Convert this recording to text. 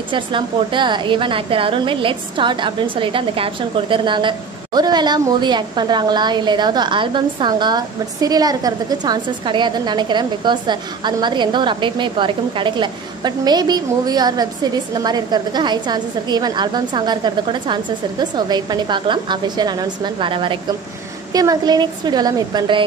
பிக்சர்ஸ்லாம் போட்டு even actor அருண்மே let's start அப்படின்னு சொல்லிட்டு அந்த கேப்ஷன் கொடுத்துருந்தாங்க. ஒருவேளை மூவி ஆக்ட் பண்ணுறாங்களா இல்லை ஏதாவது ஆல்பம் சாங்கா, பட் சீரியலாக இருக்கிறதுக்கு சான்சஸ் கிடையாதுன்னு நினைக்கிறேன். Because அந்த மாதிரி எந்த ஒரு அப்டேட்டுமே இப்போ வரைக்கும் கிடைக்கல. But maybe movie or web series இந்த மாதிரி இருக்கிறதுக்கு ஹை சான்சஸ் இருக்குது. ஈவன் ஆல்பம் சாங்காக இருக்கிறதுக்கு கூட சான்சஸ் இருக்குது. ஸோ வெயிட் பண்ணி பார்க்கலாம் அஃபிஷியல் அனௌன்ஸ்மெண்ட் வர வரைக்கும். ஓகே மக்களே, நெக்ஸ்ட் வீடியோவில் மீட் பண்ணுறேன்.